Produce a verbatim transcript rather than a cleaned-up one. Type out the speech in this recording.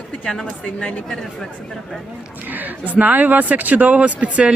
Тетяна Васильівна, лікар-рефлексотерапевт. Знаю вас як чудового спеціаліста.